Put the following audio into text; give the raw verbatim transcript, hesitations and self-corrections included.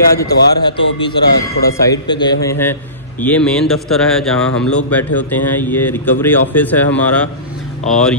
आज इतवार है तो अभी ज़रा थोड़ा साइड पे गए हुए हैं। ये मेन दफ्तर है जहां हम लोग बैठे होते हैं, ये रिकवरी ऑफिस है हमारा। और।